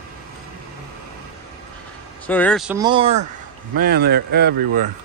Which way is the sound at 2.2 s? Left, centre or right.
Centre.